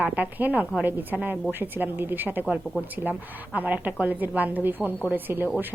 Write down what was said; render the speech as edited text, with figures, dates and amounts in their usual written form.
চাটা খেয়ে না ঘরে বিছানায় বসেছিলাম, দিদির সাথে গল্প করছিলাম। আমার একটা কলেজের বান্ধবী ফোন করেছিল, ওর।